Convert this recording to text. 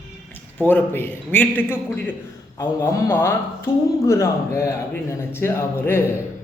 போகிறப்பயே வீட்டுக்கு கூட்டிகிட்டு அவங்க அம்மா தூங்குறாங்க அப்படின்னு நினச்சி அவர்.